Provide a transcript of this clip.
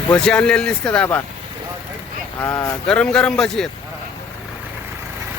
भजी आणलेले दिसतात आबा. हा, गरम गरम भजी आहेत.